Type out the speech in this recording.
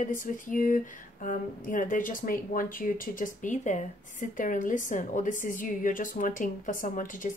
This with you. You know, they just may want you to just be there, sit there and listen. Or this is you, you're just wanting for someone to just